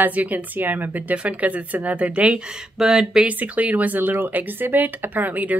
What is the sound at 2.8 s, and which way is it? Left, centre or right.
Speech, centre.